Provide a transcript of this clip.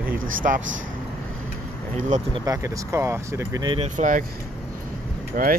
He stops and he looked in the back of his car. See the Grenadian flag, right?